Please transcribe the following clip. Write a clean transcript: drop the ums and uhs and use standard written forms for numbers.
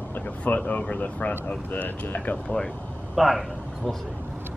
like a foot over the front of the jack up part. But I don't know. We'll see.